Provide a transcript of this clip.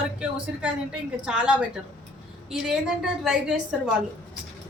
దొరికే ఉసిరికాయ తింటే ఇంకా చాలా బెటర్. ఇది ఏంటంటే డ్రై చేస్తారు వాళ్ళు.